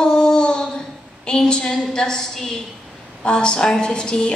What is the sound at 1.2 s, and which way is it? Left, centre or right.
A woman's voice, left.